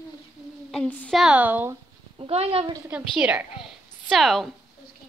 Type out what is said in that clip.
And so, I'm going over to the computer. So,